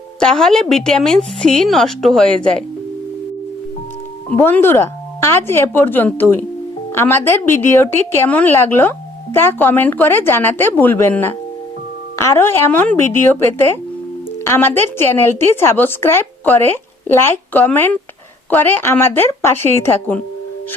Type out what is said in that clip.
তাহলে vitamin C নষ্ট হয়ে যায়। বন্ধুরা, আজ এ পর্যন্তই। আমাদের ভিডিওটি কেমন লাগলো তা কমেন্ট করে জানাতে ভুলবেন না। আরও এমন ভিডিও পেতে আমাদের চ্যানেলটি সাবস্ক্রাইব করে লাইক কমেন্ট করে আমাদের পাশেই থাকুন।